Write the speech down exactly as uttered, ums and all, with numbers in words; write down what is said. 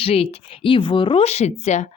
І ворушиться.